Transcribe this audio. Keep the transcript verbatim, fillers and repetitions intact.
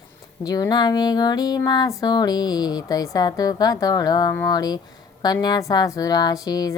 जीवना वेगळी मासोळी तैसा तुका तळमळी. कन्या सासुराशी.